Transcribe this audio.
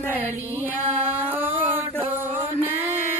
लड़िया ओढ़ो ने।